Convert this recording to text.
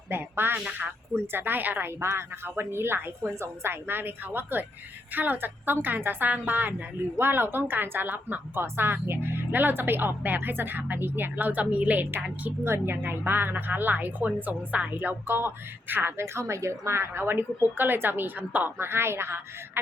แบบบ้านนะคะ คุณจะได้อะไรบ้างนะคะ วันนี้หลายคนสงสัยมากเลยค่ะว่าเกิดถ้าเราจะต้องการจะสร้างบ้านนะหรือว่าเราต้องการจะรับเหมาก่อสร้างเนี่ยแล้วเราจะไปออกแบบให้สถาปนิกเนี่ยเราจะมี rate การคิดเงินยังไงบ้างนะคะ หลายคนสงสัยแล้วก็ถามกันเข้ามาเยอะมากนะวันนี้ครูปุ๊กก็เลยจะมีคำตอบมาให้นะคะ